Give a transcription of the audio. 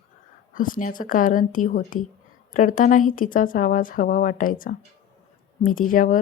हसण्याचं कारण ती होती. रडतानाही तिचाच आवाज हवा वाटायचा. मी तिच्यावर.